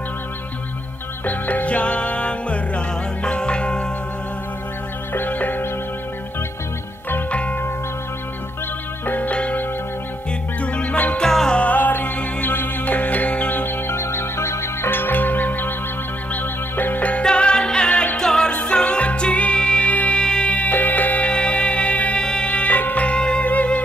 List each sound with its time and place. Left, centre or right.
1.2 s music: left
5.1 s music: left
7.2 s music: left
9.0 s music: left
9.3 s music: centre
10.6 s music: left
11.1 s music: centre
11.5 s music: left
17.2 s music: centre
18.2 s music: centre
20.7 s music: left; by 22.5 s centre
22.5 s music: left